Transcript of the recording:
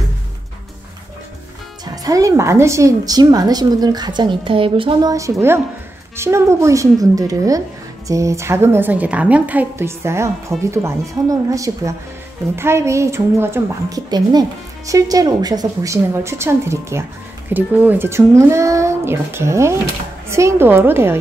자, 살림 많으신, 집 많으신 분들은 가장 이 타입을 선호하시고요. 신혼부부이신 분들은 이제 작으면서 이제 남향 타입도 있어요. 거기도 많이 선호를 하시고요. 여기 타입이 종류가 좀 많기 때문에 실제로 오셔서 보시는 걸 추천드릴게요. 그리고 이제 중문은 이렇게 스윙 도어로 되어